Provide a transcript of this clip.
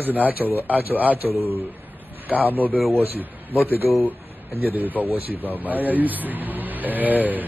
Sị na achọrọ ka ha n'obere worship, not ego nyedere for worship. Oh, yeah, you sing. Ee.